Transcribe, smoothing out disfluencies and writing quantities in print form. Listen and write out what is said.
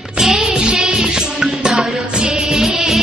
কে সেই সুন্দর কে?